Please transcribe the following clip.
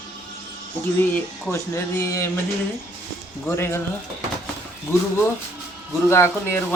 ఇది కోసినది ఏమది? ఇది గొర్రెగలు గురుగాకు నేరు.